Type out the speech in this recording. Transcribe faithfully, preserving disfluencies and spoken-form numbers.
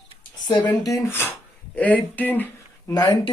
Seventeen, eighteen, nineteen.